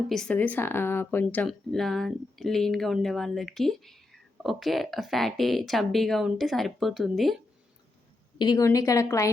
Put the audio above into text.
అనిపిస్తుంది కొంచెం లీన్గా ఉండే వాళ్ళకి. ఓకే, ఫ్యాటీ చబ్బీగా ఉంటే సరిపోతుంది. ఇదిగోండి ఇక్కడ క్లయింట్.